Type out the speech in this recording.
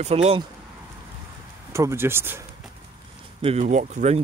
For long. Probably just maybe walk round.